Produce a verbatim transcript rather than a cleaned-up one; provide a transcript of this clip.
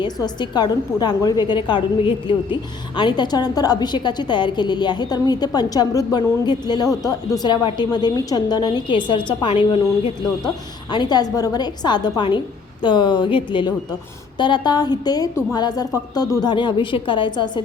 स्वस्तिक काढून पु रांगोळी वगैरे काढून मी घेतली होती आणि त्याच्यानंतर अभिषेकाची तयार केलेली आहे. तर मी इथे पंचामृत बनवून घेतलेलं होतं. दुसऱ्या वाटीमध्ये मी चंदन आणि केसरचं पाणी बनवून घेतलं होतं आणि त्याचबरोबर एक साधं पाणी घेतलेलं होतं. तर आता इथे तुम्हाला जर फक्त दुधाने अभिषेक करायचा असेल.